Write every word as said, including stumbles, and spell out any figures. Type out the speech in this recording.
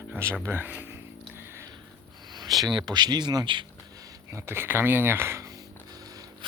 Żeby się nie pośliznąć na tych kamieniach.